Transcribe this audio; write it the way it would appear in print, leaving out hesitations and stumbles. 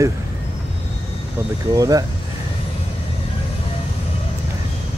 On the corner.